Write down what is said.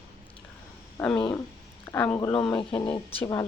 আমি আমগুলো মেখে নিচ্ছি ভালো।